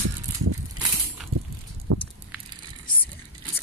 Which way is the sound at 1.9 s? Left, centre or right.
Right.